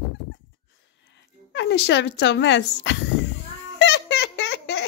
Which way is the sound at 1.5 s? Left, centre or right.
Left.